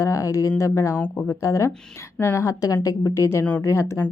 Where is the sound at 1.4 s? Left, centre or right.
Left.